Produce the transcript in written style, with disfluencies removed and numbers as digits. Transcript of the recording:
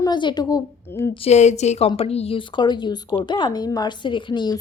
তোমরা যেটুকু যে যে কোম্পানি ইউজ করো ইউজ করবে। আমি মার্সের এখানে ইউজ।